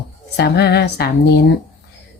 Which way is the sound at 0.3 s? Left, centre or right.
Left.